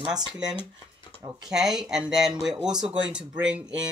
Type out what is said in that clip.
Masculine. Okay, and then we're also going to bring in